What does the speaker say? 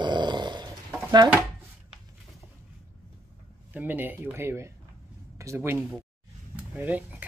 No. In a minute you'll hear it because the wind will. Ready?